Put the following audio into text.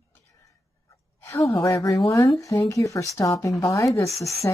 Hello everyone, thank you for stopping by. This is